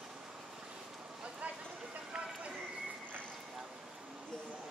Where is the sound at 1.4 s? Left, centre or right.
Right.